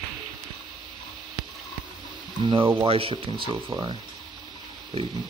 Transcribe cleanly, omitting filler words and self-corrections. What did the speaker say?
No Y shifting so far. But you can